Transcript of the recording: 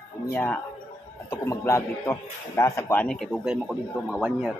Unya ato ko mag-vlog dito. Nagasa ko ani kay dugay mo ko dito mga 1 year.